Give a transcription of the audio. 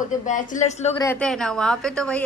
जो बैचलर्स लोग रहते हैं ना वहाँ पे तो वही।